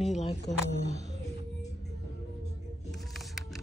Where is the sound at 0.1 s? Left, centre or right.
Centre.